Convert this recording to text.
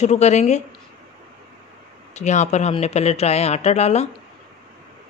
शुरू करेंगे। तो यहाँ पर हमने पहले ड्राई आटा डाला।